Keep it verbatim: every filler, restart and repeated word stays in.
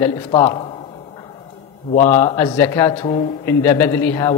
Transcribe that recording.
الإفطار، والزكاة عند بذلها.